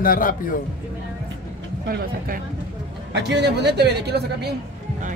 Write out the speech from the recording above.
Rápido. ¿Cuál va a sacar? Aquí viene, ponete, ve, aquí lo sacas bien.